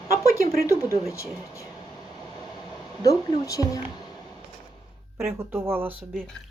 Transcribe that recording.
А потім прийду, буду вечеряти. До включення. Приготувала собі.